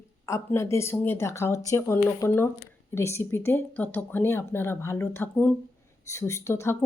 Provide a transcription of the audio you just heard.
আপনাদের সঙ্গে দেখা হচ্ছে অন্য কোনো রেসিপিতে। ততক্ষণে আপনারা ভালো থাকুন, সুস্থ থাকুন।